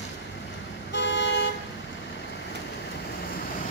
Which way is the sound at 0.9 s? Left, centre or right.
Left.